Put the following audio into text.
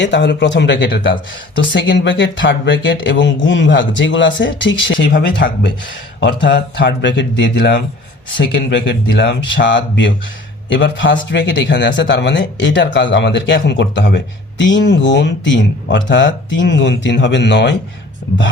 তাহলে প্রথম ব্র্যাকেটের কাজ। তো second bracket, third bracket এবং গুণ ভাগ যেগুলো আছে ঠিক সেইভাবেই থাকবে। অর্থাৎ থার্ড ব্র্যাকেট দিয়ে দিলাম, সেকেন্ড ব্র্যাকেট দিলাম, 7 বিয়োগ, এবার ফার্স্ট ব্র্যাকেট এখানে আছে, তার মানে এটার কাজ আমাদেরকে এখন করতে হবে। 3 গুণ 3, অর্থাৎ 3 গুণ 3 হবে 9।